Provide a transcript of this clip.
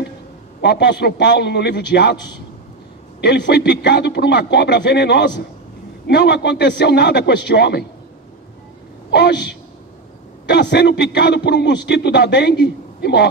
O apóstolo Paulo, no livro de Atos, ele foi picado por uma cobra venenosa. Não aconteceu nada com este homem. Hoje, está sendo picado por um mosquito da dengue e morre.